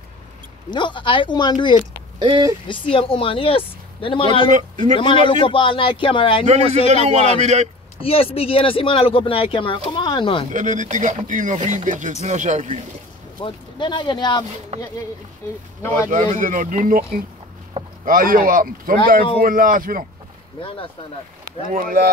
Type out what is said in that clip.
No, I woman do it. Eh? The same woman, yes. Then the man a look up all night camera and know say the woman a video. Yes, Biggie, you know see man a look up in the camera. Come on, man. Then the thing happen to him, no fi him business, mi nuh sorry fi him. But then again, you have nowadays. That's why mi seh nuh do nothing. Ah, hear what happen. Sometimes phone last, you know. Mi understand that. Phone last.